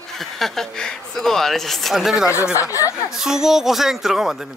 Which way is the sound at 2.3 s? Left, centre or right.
Left.